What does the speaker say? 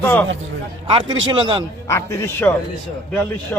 3800 যান। 3800, 4200।